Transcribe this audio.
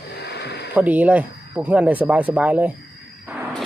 พอดีเลยปลูกเฮือนได้สบายๆเลย